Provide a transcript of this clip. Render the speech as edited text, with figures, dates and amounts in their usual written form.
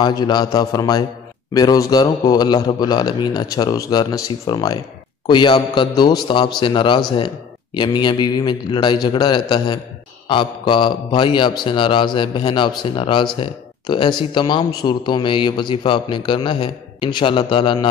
आजिला अता फ़रमाए। बेरोज़गारों को अल्लाह रब्बुल आलमीन अच्छा रोज़गार नसीब फ़रमाए। कोई आपका दोस्त आपसे नाराज़ है या मियाँ बीवी में लड़ाई झगड़ा रहता है, आपका भाई आपसे नाराज़ है, बहन आपसे नाराज़ है, तो ऐसी तमाम सूरतों में ये वज़ीफ़ा आपने करना है। इंशाअल्लाह ताला।